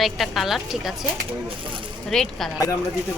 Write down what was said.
একটা কালার, ঠিক আছে, রেড কালার। আমরা দিতে।